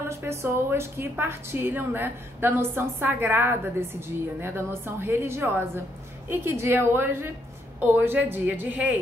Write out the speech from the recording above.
Pessoas que partilham, né, da noção sagrada desse dia, né, da noção religiosa. E que dia é hoje? Hoje é dia de rei.